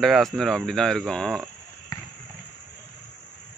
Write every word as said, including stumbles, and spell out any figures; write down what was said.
அசந்துடும், அப்படி தான் இருக்கும்.